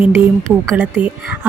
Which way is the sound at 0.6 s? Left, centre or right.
Centre.